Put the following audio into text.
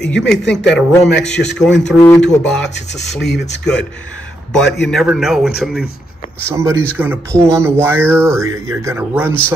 You may think that a Romex just going through into a box, it's a sleeve, it's good. But you never know when somebody's going to pull on the wire or you're going to run